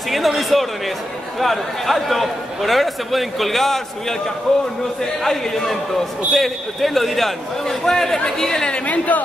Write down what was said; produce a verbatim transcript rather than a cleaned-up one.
Siguiendo mis órdenes, claro, alto, por ahora se pueden colgar, subir al cajón, no sé, hay elementos. Ustedes, ustedes lo dirán. ¿Se puede repetir el elemento?